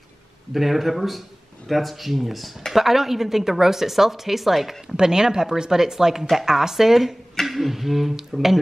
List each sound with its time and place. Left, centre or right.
0.5 s speech: centre
4.8 s speech: right